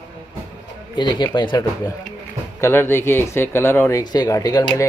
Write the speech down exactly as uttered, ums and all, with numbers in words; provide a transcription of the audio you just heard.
ये देखिए पैंसठ रुपया। कलर देखिए, एक से एक कलर और एक से एक आर्टिकल मिलेगा।